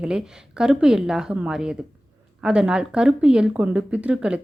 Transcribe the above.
கருப்பு எள்ளாக மாறியது. அதனால் கருப்பு எள் கொண்டு பித்ருக்களுக்கு.